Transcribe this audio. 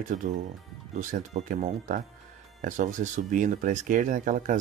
Do centro Pokémon, tá? É só você subindo para a esquerda naquela casinha.